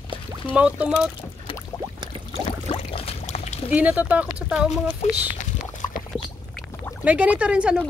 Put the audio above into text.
Mouth to mouth. Hindi natatakot sa tao mga fish. May ganito rin sa.